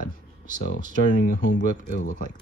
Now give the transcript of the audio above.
So starting a Homegrip, it will look like